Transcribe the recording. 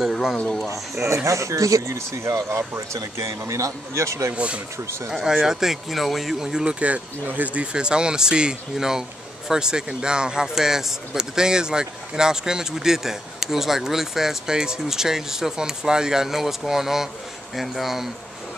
Let it run a little while. I mean, how curious are you to see how it operates in a game? I mean, yesterday wasn't a true sense. I think, you know, when you look at, you know, his defense, I want to see, you know, first, second down, how fast. But the thing is, like, in our scrimmage, we did that. It was like really fast paced. He was changing stuff on the fly. You got to know what's going on. And